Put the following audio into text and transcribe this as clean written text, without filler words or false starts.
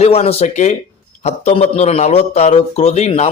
Shalivahana ಶಕೆ 1946 ಕ್ರೋಧಿ.